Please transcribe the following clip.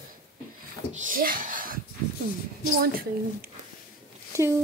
Yeah. 1 train. 2.